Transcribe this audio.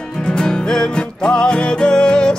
En tardes.